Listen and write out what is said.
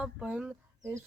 पण हे.